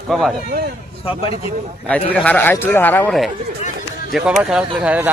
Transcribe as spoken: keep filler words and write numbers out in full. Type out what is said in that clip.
কবার? সব বাড়ি জিতবো। আজ তোদেরকে হারা, আজ তোদেরকে হারাবো রে। যে কবার খেলা তোদেরকে হারা।